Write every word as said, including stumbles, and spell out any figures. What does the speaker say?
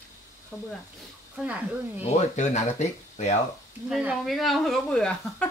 เขาเบื่อ ขนาดรุ่นนี้ โอ้ยเจอหนังกระติกแล้ว ไม่ลองไม่เราเขาก็เบื่อ